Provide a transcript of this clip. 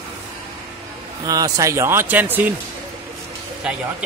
Xài vỏ Chainsin, xài vỏ.